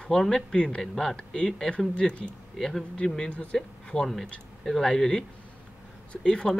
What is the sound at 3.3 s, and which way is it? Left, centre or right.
Speech, left.